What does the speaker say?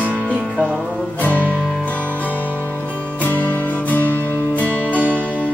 He called home.